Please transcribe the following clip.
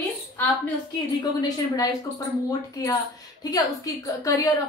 आपने उसकी रिकॉग्निशन बढ़ाई, उसको प्रमोट किया, ठीक है, उसकी करियर।